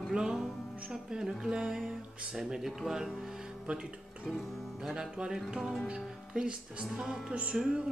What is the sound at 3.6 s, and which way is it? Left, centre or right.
Music, right.